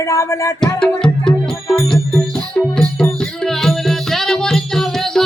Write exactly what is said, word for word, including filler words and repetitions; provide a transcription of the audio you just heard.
திருவிழாவுல தேர குறைச்சா விவசாயத்தை. திருவிழாவில தேர குறைச்சா.